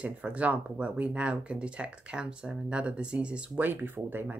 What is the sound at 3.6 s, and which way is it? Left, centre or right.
Speech, right.